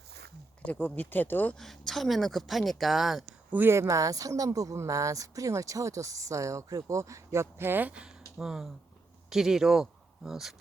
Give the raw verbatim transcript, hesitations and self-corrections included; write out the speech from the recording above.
그리고 밑에도 처음에는 급하니까 위에만 상단 부분만 스프링을 채워줬어요. 그리고 옆에 어, 길이로 어,